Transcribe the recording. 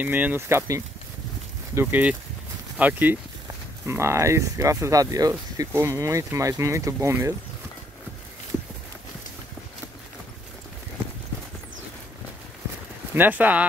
Menos capim do que aqui, mas graças a Deus ficou muito, mas muito bom mesmo. Nessa